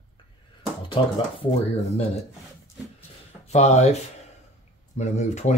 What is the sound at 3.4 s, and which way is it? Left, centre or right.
Speech, left.